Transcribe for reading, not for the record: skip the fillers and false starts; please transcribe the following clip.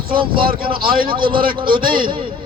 Farkını aylık olarak ödeyin.